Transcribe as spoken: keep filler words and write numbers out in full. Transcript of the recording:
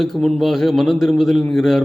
முன்பாக மனம் திரும்புதல் என்கிற.